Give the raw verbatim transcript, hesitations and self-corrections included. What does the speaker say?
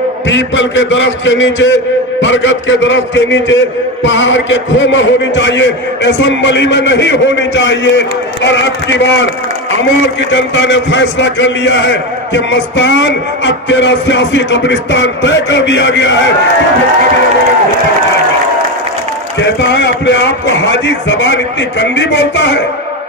People के दरख्त के नीचे, बरगद के दरख्त के नीचे, पहाड़ के खो में होनी चाहिए, असेंबली में नहीं होनी चाहिए। और अब की बार अमौर की जनता ने फैसला कर लिया है कि मस्तान अब तेरा सियासी कब्रिस्तान तय कर दिया गया है, तो फिर कभी एमएलए नहीं बन पाएगा। कहता है अपने आप को हाजी, जबान इतनी गंदी बोलता है।